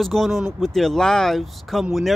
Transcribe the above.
What's going on with their lives come whenever.